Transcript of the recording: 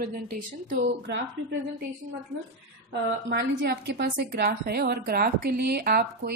Representation. तो graph representation मतलब मान लीजिए आपके पास एक ग्राफ है और ग्राफ के लिए आप कोई